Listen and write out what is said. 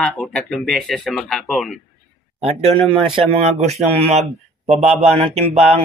O tatlong beses sa maghapon. At doon naman sa mga gustong magpababa ng timbang,